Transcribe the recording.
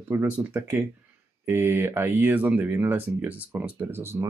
Pues resulta que ahí es donde viene la simbiosis con los perezosos, ¿no?